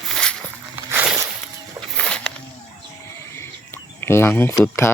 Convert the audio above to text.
หลังสุดท้